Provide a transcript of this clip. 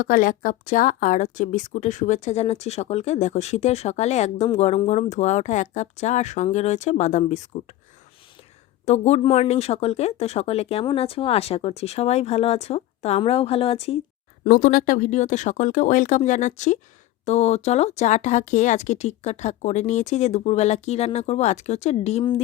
সকাল এক কাপ চা আর হচ্ছে বিস্কুটের শুভেচ্ছা জানাচ্ছি সকলকে। দেখো শীতের সকালে একদম গরম গরম ধোয়া ওঠা এক কাপ চা আর সঙ্গে রয়েছে বাদাম বিস্কুট। তো গুড মর্নিং সকলকে। তো সকলে কেমন আছো? আশা করছি সবাই ভালো আছো। তো আমরাও ভালো আছি। নতুন একটা ভিডিওতে সকলকে welcome জানাচ্ছি। তো চলো চা টা খেয়ে আজকে ঠিকঠাক করে নিয়েছি যে দুপুরবেলা কী রান্না করব। আজকে হচ্ছে ডিম।